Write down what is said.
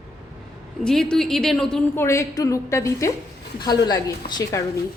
যেহেতু ঈদে নতুন করে একটু লুকটা দিতে ভালো লাগে সে কারণেই।